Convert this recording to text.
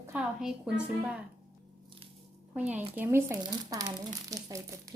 ข้าวให้คุณซิมบ้า พ่อใหญ่แกไม่ใส่น้ำตาลนะแกใส่แต่พริก